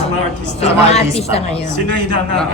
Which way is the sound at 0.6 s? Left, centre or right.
Centre.